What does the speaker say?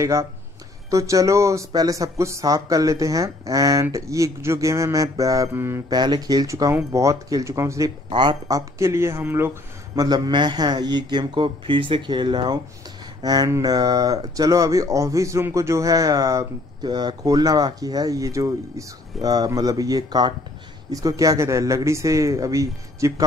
तो चलो पहले सब कुछ साफ कर लेते हैं। एंड ये जो गेम है मैं पहले खेल चुका हूँ, बहुत खेल चुका हूँ, सिर्फ आपके लिए हम लोग मतलब मैं है ये गेम को फिर से खेल रहा हूँ। एंड चलो अभी ऑफिस रूम को जो है खोलना बाकी है। ये जो इस मतलब ये काट, इसको क्या कहते हैं, लकड़ी से अभी चिपका।